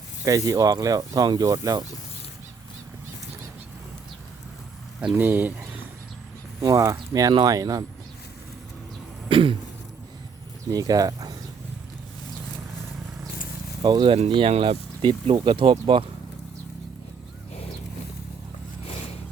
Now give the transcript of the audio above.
ใกล้สิออกแล้วท้องโยดแล้ว อันนี้ งัวแม่น้อยเนาะ นี่ก็ เขาเอื้อนอิหยังล่ะติดลูกกระทบบ่